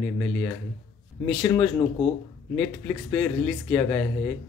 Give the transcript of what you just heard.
निर्णय लिया है। मिशन मजनू को नेटफ्लिक्स पे रिलीज़ किया गया है।